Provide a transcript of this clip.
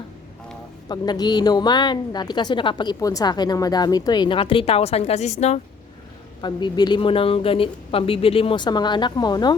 Pag nagiinuman. Dati kasi nakapag-ipon sa akin ng madami to eh. Naka 3,000 kasi, no? Pambibili mo sa mga anak mo, no?